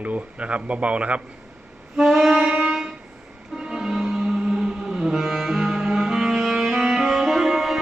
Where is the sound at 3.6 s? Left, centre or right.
Centre.